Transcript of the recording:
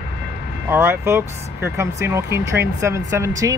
All right, folks, here comes San Joaquin Train 717.